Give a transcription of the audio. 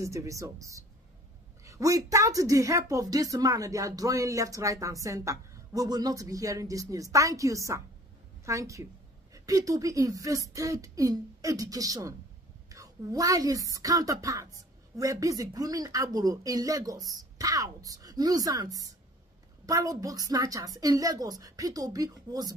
Is the results. Without the help of this man they are drawing left, right, and center, we will not be hearing this news. Thank you, sir. Thank you. Peter Obi invested in education while his counterparts were busy grooming Agbero in Lagos, touts, nuisance, ballot box snatchers in Lagos. Peter Obi was